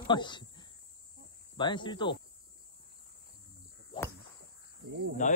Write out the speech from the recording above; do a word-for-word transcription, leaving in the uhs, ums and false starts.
아씨. 마이너스 일 도. 오.